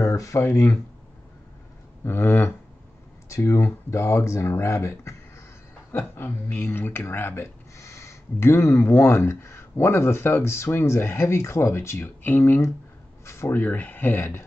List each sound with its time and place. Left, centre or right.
0.0 s speech: left
2.0 s speech: left
3.3 s speech: left
7.7 s speech: left
13.2 s a sound: left
13.6 s speech: left